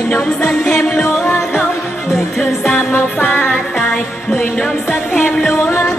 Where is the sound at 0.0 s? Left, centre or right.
Left.